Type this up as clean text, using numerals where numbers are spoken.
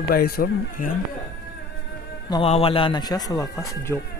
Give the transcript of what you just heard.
Visor, ayan. Mawawala na siya sa wakas, joke.